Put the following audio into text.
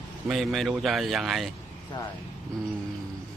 ไม่รู้จะยังไง ใช่ อืม